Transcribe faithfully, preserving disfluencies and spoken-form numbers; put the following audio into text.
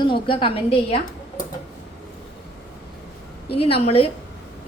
നോക്കുക, കമൻറ്റ് ചെയ്യുക. ഇനി നമ്മൾ.